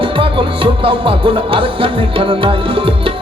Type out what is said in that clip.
পাগল, শ্রোতাও পাগল, আর কানে কান নাই।